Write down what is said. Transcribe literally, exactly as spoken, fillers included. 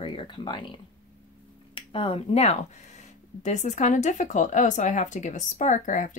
You're combining. Um, now, this is kind of difficult. Oh, so I have to give a spark or I have to